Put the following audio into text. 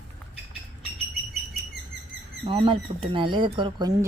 Normal புட்டு மேலே இதுக்கு ஒரு கொஞ்சம்.